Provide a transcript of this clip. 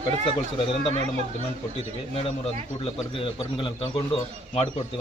ಕಡಿತಗೊಳಿಸಿರೋದ್ರಿಂದ madam ಅವ್ರಿಗೆ demand ಕೊಟ್ಟಿದ್ದೀವಿ. Madam ಅವರು ಅದನ್ನ ಕೂಡಲೇ ಪರಿಗಣನೆ ತಗೊಂಡು ಮಾಡಿಕೊಡ್ತೀವಿ.